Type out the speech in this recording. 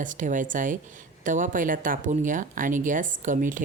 Gas ठेवायचा आहे. तवा पहिला तापून घ्या आणि गॅस कमी ठेवा.